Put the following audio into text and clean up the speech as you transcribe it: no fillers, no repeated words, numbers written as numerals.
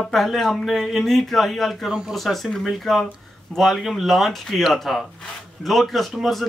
पहले हमने इन्हीं का ही अलकरम प्रोसेसिंग मिल का वॉल्यूम लॉन्च किया था। जो कस्टमर्स